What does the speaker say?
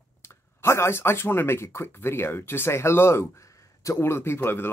Hi guys, I just wanted to make a quick video to say hello to all of the people over the